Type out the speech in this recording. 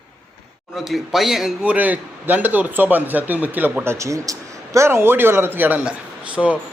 பையன் ஒரு தண்டத்து ஒரு சோபா இருந்துச்சு, அது திரும்ப கீழே போட்டாச்சு. பேரன் ஓடி விளாட்றதுக்கு இடம் இல்லை. ஸோ.